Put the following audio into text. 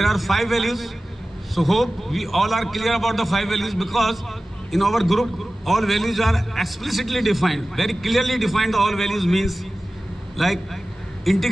There are five values. So hope we all are clear about the five values, because in our group all values are explicitly defined, very clearly defined. All values means like integrity.